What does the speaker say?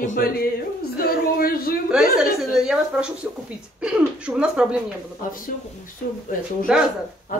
Не болею, здоровый, жив. Раиса Александровна, я вас прошу все купить, чтобы у нас проблем не было. А все это уже. Да.